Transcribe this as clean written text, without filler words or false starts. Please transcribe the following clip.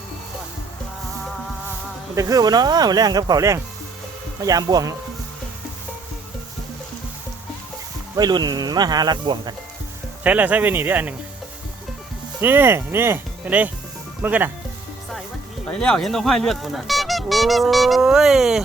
มันจะคือบ่เนาะมาแรงครับเขาแรง มายามบ่วง วัยรุ่นมาหาลักบ่วงกัน ใช้อะไรใช้ไปนี่ที่อันหนึ่ง นี่นี่เป็นไงมึงกันนะ ไปแล้วเห็นต้องห้อยเลือดพุ่นน่ะ โอ้ย